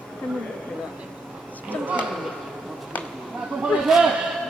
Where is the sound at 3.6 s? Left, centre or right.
Centre.